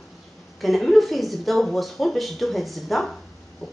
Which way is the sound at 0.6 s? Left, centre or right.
Centre.